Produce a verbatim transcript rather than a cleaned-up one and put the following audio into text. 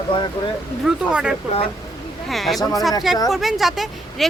দয়া করে দ্রুত অর্ডার করবেন। হ্যাঁ, এবং সাবস্ক্রাইব করবেন যাতে।